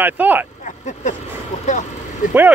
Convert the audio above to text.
I thought. Well,